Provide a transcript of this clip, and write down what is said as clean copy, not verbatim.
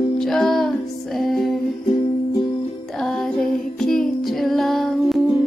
जैसे तारे खींच लाऊं।